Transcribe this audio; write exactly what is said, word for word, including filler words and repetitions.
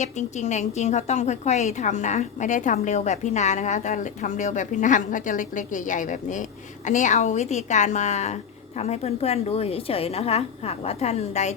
ย็บจริงๆเนี่ยจริงๆเขาต้องค่อย ๆทำนะ ไม่ได้ทำเร็วแบบพี่นานะคะแต่ทำเร็วแบบพี่นามันก็จะเล็กๆใหญ่ๆแบบนี้ อันนี้เอาวิธีการมาทำให้เพื่อนๆดูเฉยๆนะคะ หากว่าท่านใด